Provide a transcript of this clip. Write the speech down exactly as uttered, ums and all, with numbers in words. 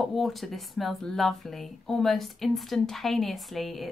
Hot water, this smells lovely. Almost instantaneously.